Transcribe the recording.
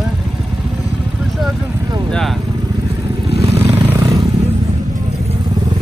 Еще один сделаю. Да.